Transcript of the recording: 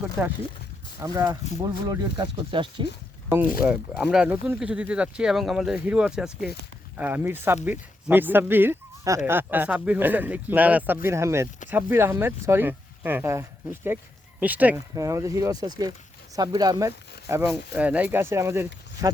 করতে আসি, আমরা বুলবুল অডিওর কাজ করতে আসছি এবং আমরা নতুন কিছু দিতে যাচ্ছি। এবং আমাদের হিরো আছে আজকে মীর সাব্বির। মীর সাব্বির? সাব্বির হোসেন কি? না না, সাব্বির আহমেদ। সাব্বির আহমেদ, সরি। হ্যাঁ। মিস্টেক। মিস্টেক। হ্যাঁ, আমাদের হিরো আছে আজকে সাব্বির আহমেদ এবং নায়িকা আছে আমাদের।